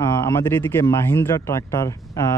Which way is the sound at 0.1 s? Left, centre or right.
Left.